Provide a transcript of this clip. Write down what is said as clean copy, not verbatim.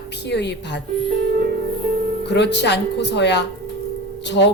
피의 밭. 그렇지 않고서야 저.